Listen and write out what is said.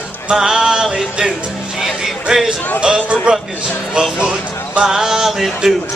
Molly do? She'd be raising up a ruckus. What would Molly do?